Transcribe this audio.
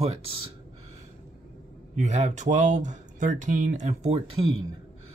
Inputs. You have 12, 13, and 14.